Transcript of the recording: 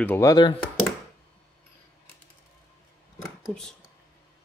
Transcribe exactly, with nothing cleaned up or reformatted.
The leather. Oops.